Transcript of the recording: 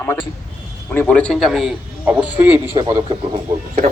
আমাদের উনি বলেছেন যে আমি অবশ্যই এই বিষয়ে পদক্ষেপ গ্রহণ করব। সেটা।